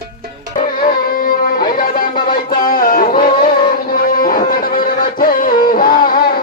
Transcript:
आई राजा अंबाबाईचा, Martand भैरवाचे.